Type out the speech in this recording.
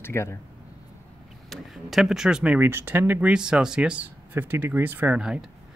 Together. Temperatures may reach 10 degrees Celsius, 50 degrees Fahrenheit.